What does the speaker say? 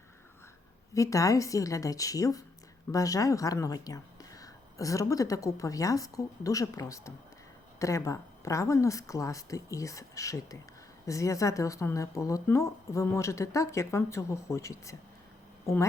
Вітаю всіх глядачів! Бажаю гарного дня! Зробити таку пов'язку дуже просто. Треба правильно скласти і зшити. Зв'язати основне полотно ви можете так, як вам цього хочеться. У